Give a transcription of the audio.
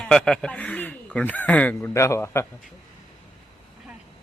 குண்டாவா?